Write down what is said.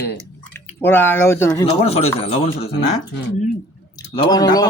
ওরা আগা হইতো না। লবণ সরেছে, লবণ সরেছে না? লবণ।